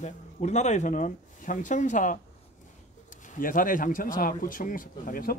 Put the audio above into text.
우리나라에서는 향천사, 예산의 향천사 구층사에서.